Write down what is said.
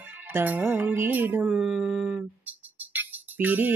தாங்கிடும்.